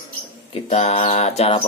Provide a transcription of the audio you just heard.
Kita cara.